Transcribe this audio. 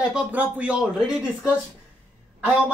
Type of graph we already discussed. I have.